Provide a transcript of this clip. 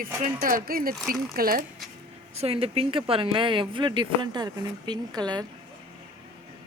டிஃப்ரெண்ட்டாக இருக்குது இந்த pink colour. So இந்த பிங்கை பாருங்களேன், எவ்வளோ டிஃப்ரெண்ட்டாக இருக்குன்னு பிங்க் கலர்.